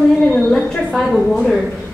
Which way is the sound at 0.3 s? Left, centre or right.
Centre.